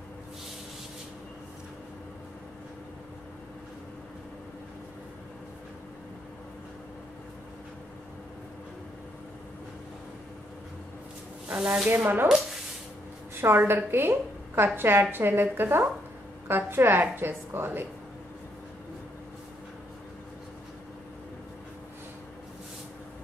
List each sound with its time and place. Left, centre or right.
11.4 s speech: right
11.9 s a woman's voice: right
13.4 s a woman's voice: right